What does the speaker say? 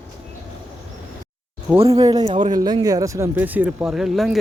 ஒருவேளை அவர்கள் இலங்கை அரசிடம் பேசியிருப்பார்கள். இலங்கை